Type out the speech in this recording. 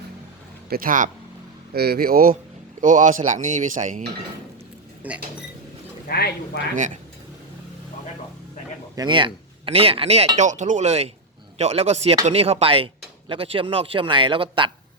ไปทาบ เออพี่โอพี่โอเอาสลักนี่ไปใส่อย่างงี้ เนี่ย ใช่อยู่ขวา เนี่ย ของกันบอกใส่กันบอก อย่างเงี้ย อันเนี้ยเจาะทะลุเลย เจาะแล้วก็เสียบตัวนี้เข้าไป แล้วก็เชื่อมนอกเชื่อมในแล้วก็ตัด